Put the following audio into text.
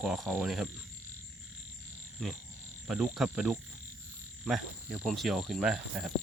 ก่อเขานี่ครับ นี่ปลาดุกครับปลาดุก มาเดี๋ยวผมเสียวขึ้นมานะครับ